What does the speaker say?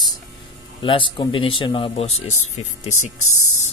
Last combination mga boss is 56.